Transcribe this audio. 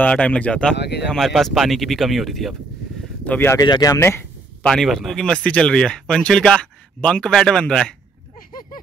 ज़्यादा टाइम लग जाता। हमारे पास पानी की भी कमी हो रही थी अब, तो अभी आगे जाके हमने पानी भरना है। मस्ती चल रही है, पंचुल का बंक बेड बन रहा है।